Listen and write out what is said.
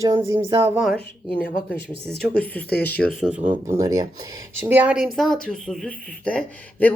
İmza var. Yine bakın şimdi siz çok üst üste yaşıyorsunuz bunları ya. Şimdi bir yerde imza atıyorsunuz üst üste ve